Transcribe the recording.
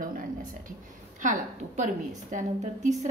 आणण्यासाठी हा लागतो परमिएज. त्यानंतर तिसरा.